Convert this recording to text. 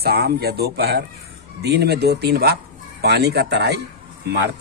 शाम या दोपहर, दिन में 2-3 बार पानी का तराई मारते।